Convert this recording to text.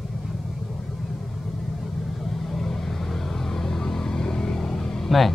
Nè.